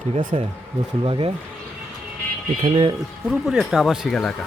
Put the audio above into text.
ঠিক আছে, রসুলবাগে এখানে পুরোপুরি একটা আবাসিক এলাকা।